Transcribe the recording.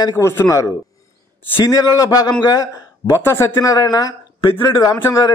వస్తున్నారు. సీనియర్లలో భాగంగా బొత్స సత్యనారాయణ, పెద్దిరెడ్డి రామచంద్రారెడ్డి.